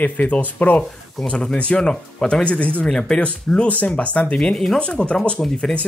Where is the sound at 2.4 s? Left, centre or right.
Left.